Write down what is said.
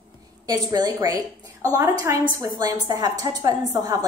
is really great. A lot of times with lamps that have touch buttons, they'll have